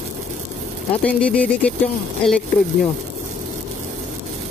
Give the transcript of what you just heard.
At hindi didikit yung electrode nyo.